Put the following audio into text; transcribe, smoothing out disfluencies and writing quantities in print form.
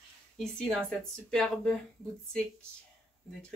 Ici, dans cette superbe boutique de